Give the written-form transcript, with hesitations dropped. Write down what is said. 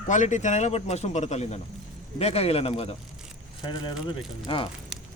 Quality ಚೆನ್ನಾಗಿಲ್ಲ, but mushroom ಬರುತ್ತೆ ಅಲ್ಲಿಂದ. ಬೇಕಾಗಿಲ್ಲ ನಮಗದು. ಸೈಡಲ್ಲಿ ಇರೋದು ಬೇಕಾಗಿಲ್ಲ. ಹಾಂ.